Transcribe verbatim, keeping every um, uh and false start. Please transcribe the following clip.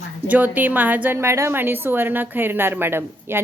ज्योती Mahajan madam आणि Suvarna Khairnar madam.